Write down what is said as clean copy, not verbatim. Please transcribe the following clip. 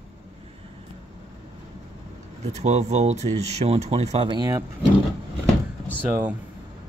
The 12 volt is showing 25 amp. So.